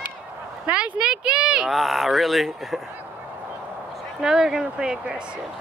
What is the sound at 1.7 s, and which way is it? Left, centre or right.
Speech, centre.